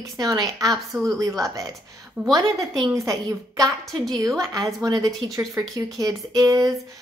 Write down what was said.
Now, and I absolutely love it. One of the things that you've got to do as one of the teachers for Qkids is